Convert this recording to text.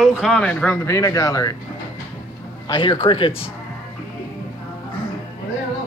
No comment from the peanut gallery. I hear crickets.